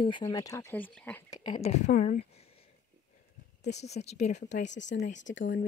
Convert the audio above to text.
From atop his back at the farm. This is such a beautiful place. It's so nice to go and